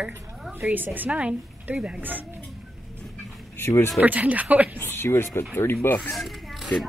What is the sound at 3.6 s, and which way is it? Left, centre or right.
Speech, left.